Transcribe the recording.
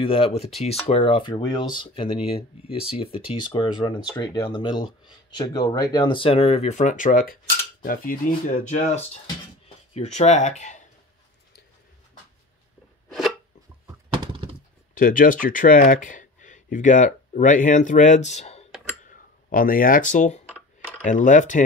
Do that with a T-square off your wheels, and then you see if the T-square is running straight down the middle. It should go right down the center of your front truck. Now if you need to adjust your track, you've got right hand threads on the axle and left hand.